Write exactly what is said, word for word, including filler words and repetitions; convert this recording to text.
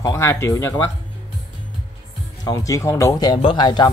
Khoảng hai triệu nha các bác. Còn chuyển khoản đủ thì em bớt hai trăm.